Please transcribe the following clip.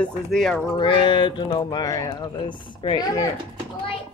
This is the original Mario. This right here.